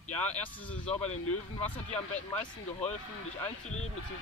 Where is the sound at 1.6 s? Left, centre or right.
Left.